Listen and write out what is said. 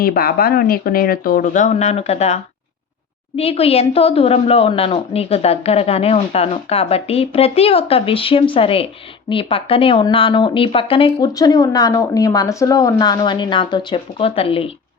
నీ బాబాను నీకు నేను తోడుగా ఉన్నాను కదా. నీకు ఎంతో దూరంలో ఉన్నాను, నీకు దగ్గరగానే ఉంటాను. కాబట్టి ప్రతి ఒక్క విషయం సరే నీ పక్కనే ఉన్నాను, నీ పక్కనే కూర్చొని ఉన్నాను, నీ మనసులో ఉన్నాను అని నాతో చెప్పుకో తల్లి.